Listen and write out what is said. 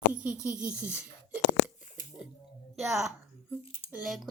키키키키키. 야, 레고.